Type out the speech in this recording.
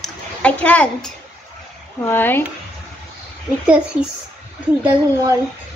I can't. Why? Because he doesn't want.